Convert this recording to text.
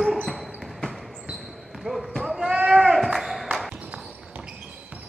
Dobre!